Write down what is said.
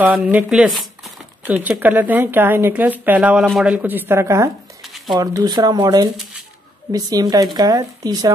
Necklace. तो check कर लेते हैं क्या है नेकलेस। पहला वाला मॉडल कुछ इस तरह का है और दूसरा मॉडल भी सेम टाइप का है, तीसरा।